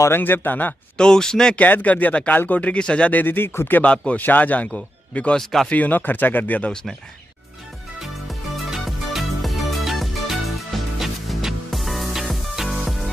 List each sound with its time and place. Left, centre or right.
0.2 s speech: left
0.9 s speech: centre
1.6 s speech: left
3.8 s speech: centre
5.4 s speech: centre
5.7 s speech: left
6.7 s speech: centre
8.0 s music: centre